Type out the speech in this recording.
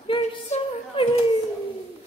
You're so ugly.